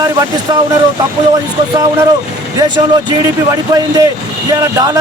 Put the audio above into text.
పట్టిస్తూ ఉన్నారు, తప్పుదోవ తీసుకొస్తా ఉన్నారు. దేశంలో జీడిపి పడిపోయింది. ఇవాళ డాలర్.